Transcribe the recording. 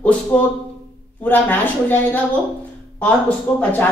उसको पूरा मैश हो जाएगा वो, और उसको पचा।